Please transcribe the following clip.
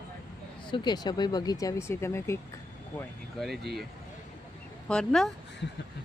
શું કહેશો ભાઈ બગીચા વિશે તમે કંઈક? કોઈ નહીં, ઘરે જઈએ. ફરના.